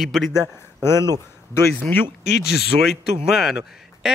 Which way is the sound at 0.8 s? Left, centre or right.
Left.